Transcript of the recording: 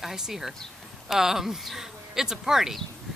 I see her. It's a party.